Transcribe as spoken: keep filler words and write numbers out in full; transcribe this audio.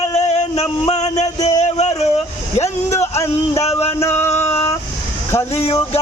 ನಮ್ಮನೆ ದೇವರು ಎಂದು ಅಂದವನು ಕಲಿಯುಗ.